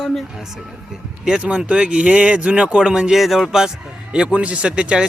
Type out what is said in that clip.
असं का ते. तेच म्हणतोय की हे जुनं खोड म्हणजे जवळपास 1947.